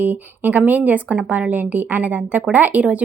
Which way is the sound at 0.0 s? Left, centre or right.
Right.